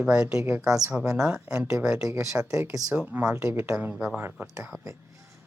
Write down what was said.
অ্যান্টিবায়োটিকের কাজ হবে না, অ্যান্টিবায়োটিকের সাথে কিছু মাল্টিভিটামিন ব্যবহার করতে হবে।